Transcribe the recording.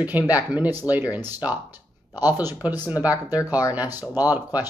Came back minutes later and stopped. The officer put us in the back of their car and asked a lot of questions.